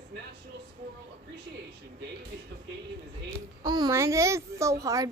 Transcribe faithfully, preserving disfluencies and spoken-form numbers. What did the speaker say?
National Squirrel Appreciation Day. The occasion is aimed Oh my, this is so hard.